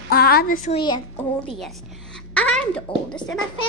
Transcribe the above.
Obviously, as oldest. I'm the oldest in my family.